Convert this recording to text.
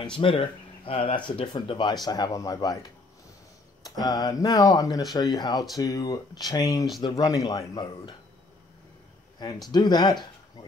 Transmitter. That's a different device I have on my bike. Now I'm going to show you how to change the running light mode. And to do that,